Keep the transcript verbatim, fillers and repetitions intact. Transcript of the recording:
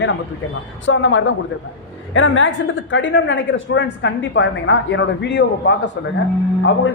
நம்ம தூக்கிடலாம். ஸோ அந்த மாதிரி தான் கொடுத்துருப்பேன். ஏன்னா மேக்ஸ்ன்றது கடினம் நினைக்கிற ஸ்டூடெண்ட்ஸ் கண்டிப்பாக இருந்தீங்கன்னா என்னோட வீடியோவை பார்க்க சொல்லுங்கள். அவங்களுக்கு.